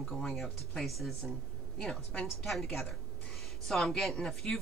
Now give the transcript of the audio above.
Going out to places and, you know, spending some time together. So I'm getting a few